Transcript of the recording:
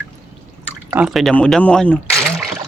Okay, damo-damo, ano.